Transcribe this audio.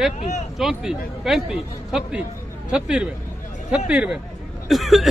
33, 34, 35, 36, 36 रुपए, 36 रुपए।